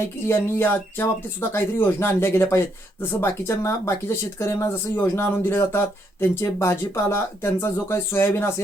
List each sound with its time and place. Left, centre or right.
0.0 s speech: left